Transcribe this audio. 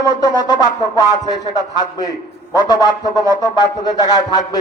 মধ্যে মত পার্থক্য আছে, সেটা থাকবে। মত পার্থক্য মত পার্থক্যের জায়গায় থাকবে।